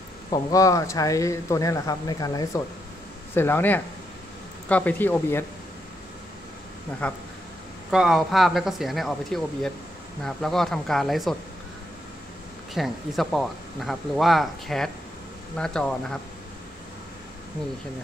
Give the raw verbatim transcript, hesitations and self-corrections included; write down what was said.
ผมก็ใช้ตัวนี้แหละครับในการไลฟ์สด เสร็จแล้วเนี่ย ก็ไปที่ OBS นะครับ ก็เอาภาพและก็เสียงเนี่ยออกไปที่ OBS นะครับ แล้วก็ทำการไลฟ์สดแข่ง e-sport นะครับ หรือว่า cast หน้าจอนะครับ นี่เห็นไหม